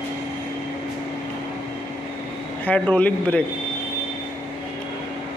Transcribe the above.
Hydraulic brake.